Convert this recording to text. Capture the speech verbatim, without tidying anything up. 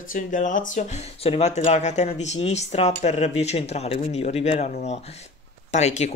Della Lazio sono arrivate dalla catena di sinistra per via centrale, quindi Oliveira non ha parecchie.